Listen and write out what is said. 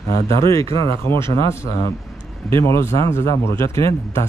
Дар рӯи экран рақамҳошон аст, бемалол занг зада муроҷиат кунед.